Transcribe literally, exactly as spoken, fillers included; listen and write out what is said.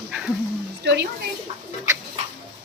Story હું ગઈ?